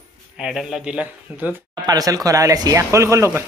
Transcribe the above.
ॲडनला दिलं दूध. पार्सल खोलावल्या सिया, खोल खोल लवकर.